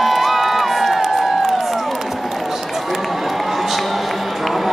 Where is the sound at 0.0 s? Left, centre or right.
Centre.